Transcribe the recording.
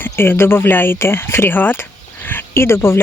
Додаєте фрегат і додаєте.